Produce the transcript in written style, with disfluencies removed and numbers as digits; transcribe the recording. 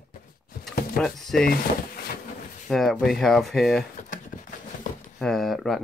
Let's see. We have here right.